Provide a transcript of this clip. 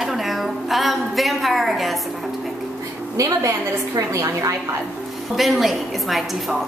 I don't know. Vampire, I guess, if I have to pick. Name a band that is currently on your iPod. Ben Lee is my default.